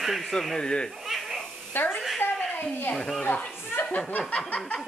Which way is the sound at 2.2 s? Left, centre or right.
Left.